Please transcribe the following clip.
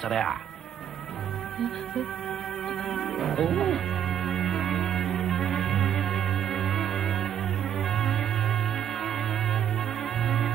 そりゃ。お。